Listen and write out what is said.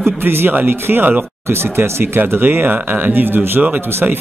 De plaisir à l'écrire alors que c'était assez cadré, un livre de genre et tout ça. Et